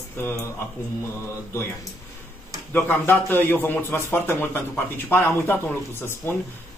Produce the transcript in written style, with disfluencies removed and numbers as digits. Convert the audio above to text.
Acum 2 ani. Deocamdată eu vă mulțumesc foarte mult pentru participare. Am uitat un lucru să spun.